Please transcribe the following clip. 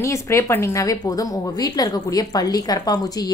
spray பண்ணிங்கனாவே போதும், உங்கள் வீட்டில் இருக்கக்கூடிய பல்லி, கரப்பாம்பூச்சி,